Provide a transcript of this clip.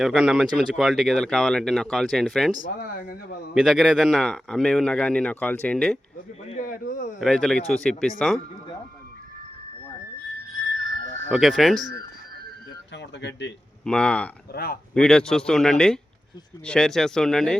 ఎవరికన్నా మంచి మంచి క్వాలిటీ గేదెలు కావాలంటే నాకు కాల్ చేయండి ఫ్రెండ్స్. మీ దగ్గర ఏదన్నా అమ్మే ఉన్నా కానీ నాకు కాల్ చేయండి, రైతులకి చూసి ఇప్పిస్తాం. ఓకే ఫ్రెండ్స్, మా వీడియోస్ చూస్తూ ఉండండి, షేర్ చేస్తూ ఉండండి.